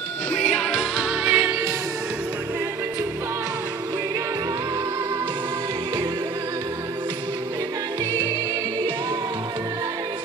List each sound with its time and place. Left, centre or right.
0.3 s music: centre
0.7 s music: centre
1.2 s music: right
8.0 s music: right